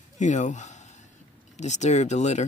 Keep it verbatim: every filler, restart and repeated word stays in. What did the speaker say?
you know, disturb the litter.